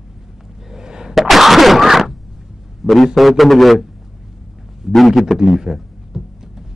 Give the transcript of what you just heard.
मरीज समझते मुझे दिल की तकलीफ है।